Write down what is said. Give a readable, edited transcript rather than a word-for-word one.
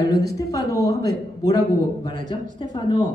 말로는 스테파노 하면 뭐라고 말하죠? 스테파노.